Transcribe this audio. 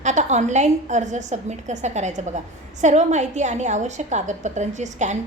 आता ऑनलाईन अर्ज सबमिट कसा करायचा बघा. सर्व माहिती आणि आवश्यक कागदपत्रांची स्कॅन.